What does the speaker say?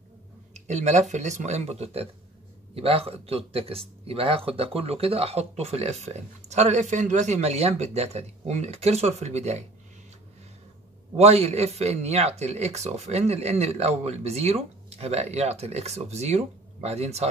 الملف اللي اسمه input dot data، يبقى هاخد dot text، يبقى هاخد ده كله كده احطه في ال fn. صار ال fn دلوقتي مليان بال data دي، وال cursor في البداية. While fn يعطي ال x of n، ال n الأول ب zero، هيبقى يعطي ال x of zero، بعدين صار.